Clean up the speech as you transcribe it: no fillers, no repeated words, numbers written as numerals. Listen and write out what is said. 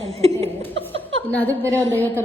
ಇನ್ನು ಅದಕ್ಕೆ ಬೇರೆ ಒಂದು 50.